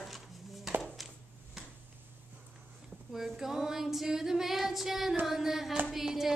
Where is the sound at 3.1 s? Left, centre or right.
Centre.